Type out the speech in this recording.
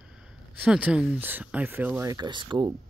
Sometimes I feel like I scold.